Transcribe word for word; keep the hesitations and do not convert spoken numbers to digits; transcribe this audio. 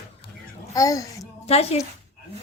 다시.